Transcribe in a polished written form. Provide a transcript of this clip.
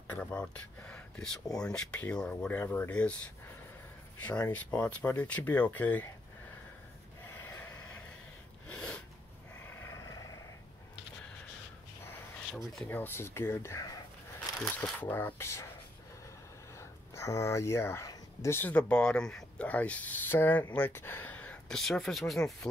About this orange peel or whatever it is, shiny spots, but it should be okay. Everything else is good. Here's the flaps. Yeah, this is the bottom. I sent, like, the surface wasn't